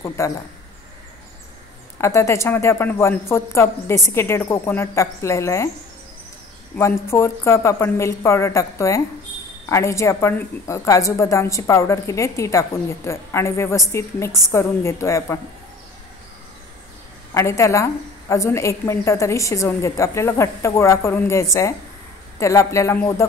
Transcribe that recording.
कुटाला. आता त्याच्यामध्ये आपण 1/4 cup desiccated coconut टाकलेलं आहे. 1/4 कप आपण मिल्क पावडर टाकतो आहे आणि जी आपण काजू बदामची पावडर केली आहे ती टाकून घेतो आहे आणि व्यवस्थित मिक्स करून घेतो आहे आपण. आणि त्याला अजून 1 मिनटं तरी शिजवून घेतो. आपल्याला घट्ट गोळा करून घ्यायचा आहे. त्याला आपल्याला मोदक.